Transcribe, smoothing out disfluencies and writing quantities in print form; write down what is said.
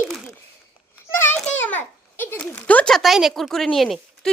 না, এটাই আমার, এটা দিদি। তুই ছাতাই নে, কুরকুরে নিয়ে নে তুই।